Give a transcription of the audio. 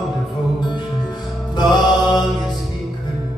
Devotion, long as he could.